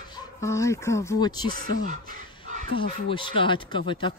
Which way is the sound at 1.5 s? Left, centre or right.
Right.